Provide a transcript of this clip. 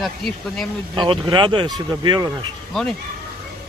A ti što nemaju... A od grada jesi dobijala nešto? Molim?